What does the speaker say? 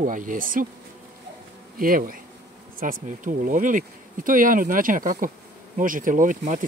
A jesu. I evo je, sad smo ju tu ulovili. I to je jedan od načina kako možete loviti matice.